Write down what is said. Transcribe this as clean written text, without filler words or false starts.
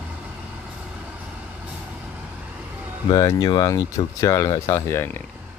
Banyuwangi Jogja kalau nggak salah ya ini.